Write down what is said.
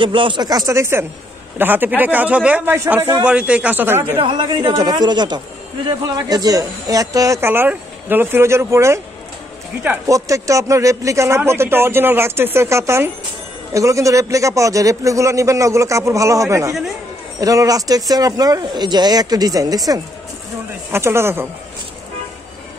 যে ব্লাউজটার কাজটা দেখছেন, এটা হাতে পিঠে কাজ হবে আর ফুল বাড়িতে এই কাজটা থাকবে। ফিরোজাটা, এই যে একটা কালার, এটা হলো ফিরোজার উপরে। প্রত্যেকটা আপনার রেপ্লিকা না, প্রত্যেকটা অরিজিনাল রাজটেক্সের কাতান। এগুলো কিন্তু রেপ্লিকা পাওয়া যায়, রেপ্লিকাগুলো নেবেন না, ওগুলো কাপড় ভালো হবে না। এটা হলো রাজটেক্সের আপনার এই যে একটা ডিজাইন দেখছেন, আঁচলটা দেখো।